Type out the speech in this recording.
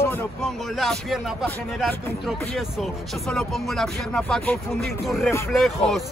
Yo no pongo la pierna para generarte un tropiezo. Yo solo pongo la pierna para confundir tus reflejos.